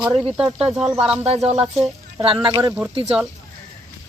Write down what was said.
ঘরের ভিতরটা জল, বারান্দায় জল আছে, রান্নাঘরে ভর্তি জল।